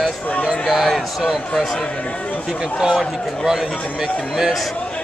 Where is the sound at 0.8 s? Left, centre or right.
Centre.